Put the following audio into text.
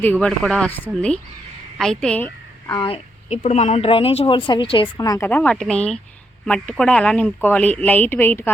దిగుబడి కూడా వస్తుంది. అయితే ఇప్పుడు మనం డ్రైనేజ్ హోల్స్ అవి చేసుకున్నాం కదా, వాటిని మట్టి కూడా ఎలా నింపుకోవాలి, లైట్ వెయిట్గా.